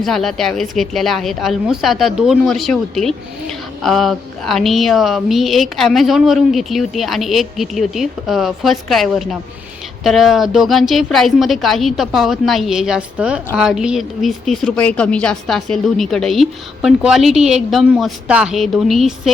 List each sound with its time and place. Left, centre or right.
0.0 s a woman's voice: centre